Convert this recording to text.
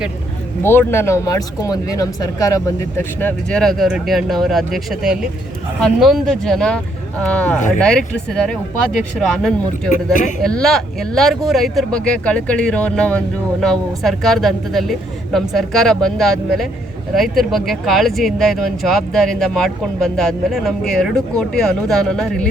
ಬೋರ್ಡ್ನ ನಾವು ಮಾಡಿಸ್ಕೊಂಬಂದ್ವಿ. ನಮ್ಮ ಸರ್ಕಾರ ಬಂದಿದ ತಕ್ಷಣ ವಿಜಯರಾಘವ ರೆಡ್ಡಿ ಅಣ್ಣ ಅವರ ಅಧ್ಯಕ್ಷತೆಯಲ್ಲಿ 11 ಜನ ಡೈರೆಕ್ಟರ್ಸ್ ಇದ್ದಾರೆ, ಉಪಾಧ್ಯಕ್ಷರು ಆನಂದ್ ಮೂರ್ತಿ ಅವರಿದ್ದಾರೆ. ಎಲ್ಲರಿಗೂ ರೈತರ ಬಗ್ಗೆ ಕಳಕಳಿ ಇರೋನ್ನ ಒಂದು ನಾವು ಸರ್ಕಾರದ ಹಂತದಲ್ಲಿ ನಮ್ಮ ಸರ್ಕಾರ ಬಂದಾದಮೇಲೆ ರೈತರ ಬಗ್ಗೆ ಕಾಳಜಿಯಿಂದ ಇದು ಒಂದು ಜವಾಬ್ದಾರಿಯಿಂದ ಮಾಡ್ಕೊಂಡು ಬಂದಾದಮೇಲೆ ನಮಗೆ 2 ಕೋಟಿ ಅನುದಾನನ ರಿಲೀಸ್.